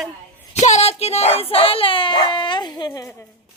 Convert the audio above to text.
Shout out kay Nanay Sale!